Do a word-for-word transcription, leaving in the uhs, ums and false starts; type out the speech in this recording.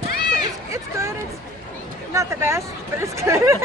It's, it's good. It's not the best, but it's good.